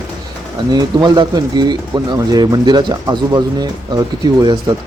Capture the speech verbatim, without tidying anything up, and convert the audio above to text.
आणि तुम्हाला दाखवेन की पण म्हणजे मंदिराच्या आजूबाजूने अ, किती होळी असतात.